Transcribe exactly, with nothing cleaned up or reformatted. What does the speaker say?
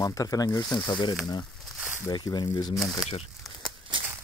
Mantar falan görürseniz haber edin ha. Belki benim gözümden kaçar.